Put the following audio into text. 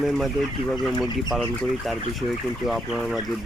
মাঝে কিভাবে মুরগি পালন করি তার বিষয়ে কিন্তু আপনার মাঝে।